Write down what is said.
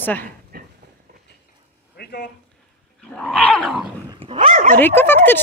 Rico! Rico faktycznie.